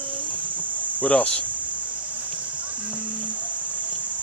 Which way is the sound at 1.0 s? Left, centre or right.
Left.